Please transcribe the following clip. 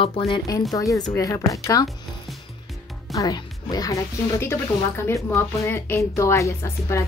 Voy a poner en toallas, eso voy a dejar por acá. A ver, voy a dejar aquí un ratito porque me voy a cambiar, me voy a poner en toallas, así para